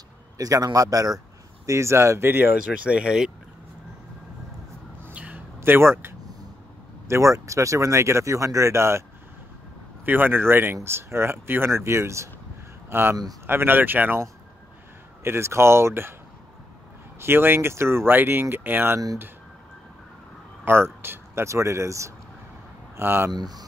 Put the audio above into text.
It's gotten a lot better. These videos, which they hate, they work. They work, especially when they get a few hundred ratings or a few hundred views. I have another channel. It is called Healing Through Writing and Art. That's what it is.